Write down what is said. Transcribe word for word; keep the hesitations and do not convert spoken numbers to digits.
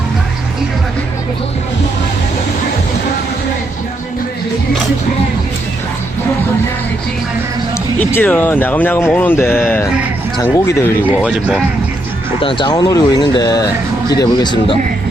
입질은 야금야금 오는데 장고기들이고 아직 뭐 일단 장어 노리고 있는데 기대해 보겠습니다.